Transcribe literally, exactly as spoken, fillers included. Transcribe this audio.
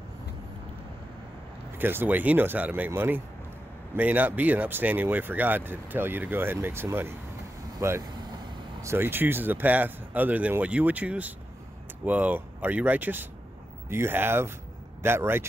Because the way he knows how to make money may not be an upstanding way for God to tell you to go ahead and make some money. But so he chooses a path other than what you would choose. Well, are you righteous? Do you have that righteousness?